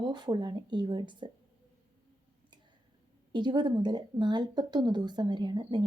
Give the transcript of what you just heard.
പവർഫുള്ളാണ് ഈ വേർഡ്സ്. 20 മുതൽ 41 ദിവസം വരെയാണ് നിങ്ങൾ.